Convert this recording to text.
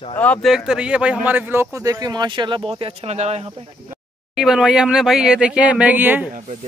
आप देखते रहिए भाई हमारे व्लॉग को, देखिए माशाल्लाह बहुत ही अच्छा नज़ारा है यहाँ पे। मैगी बनवाई है हमने भाई, ये देखिए मैगी है।